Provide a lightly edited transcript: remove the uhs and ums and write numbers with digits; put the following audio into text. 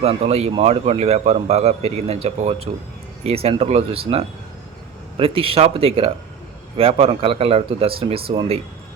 ప్రాంతంలో ఈ మామిడి పండ్ల వ్యాపారం బాగా పెరిగిందని చెప్పవచ్చు. ఈ సెంటర్లో చూసిన ప్రతి షాపు దగ్గర వ్యాపారం కలకలాడుతూ దర్శనమిస్తూ ఉంది.